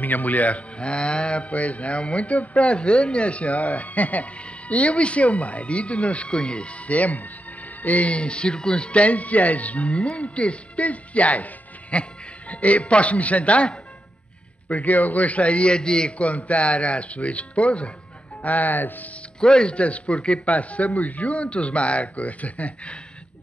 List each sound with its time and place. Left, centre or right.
0.0 s speech: left
16.2 s speech: left
18.4 s speech: left
19.4 s speech: left